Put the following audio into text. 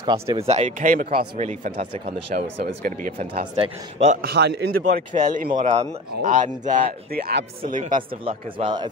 Crossed it came across really fantastic on the show, so it's going to be fantastic. Well, ha en underbar kväll imorgon and the absolute best of luck as well.